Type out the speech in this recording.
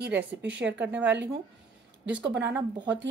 की recipe share करने वाली हूँ, जिसको बनाना बहुत ही